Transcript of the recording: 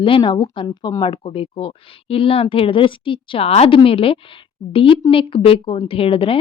ನಾವು ಕನ್ಫರ್ಮ್ ಮಾಡ್ಕೋಬೇಕು. ಇಲ್ಲ ಅಂತ ಹೇಳಿದ್ರೆ ಸ್ಟಿಚ್ ಆದಮೇಲೆ ಡೀಪ್ ನೆಕ್ ಬೇಕು ಅಂತ ಹೇಳಿದ್ರೆ.